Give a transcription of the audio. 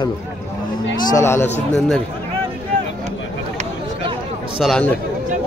حلو. الصلاة على سيدنا النبي، الصلاة على النبي.